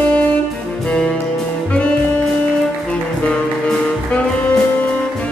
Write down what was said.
(no speech)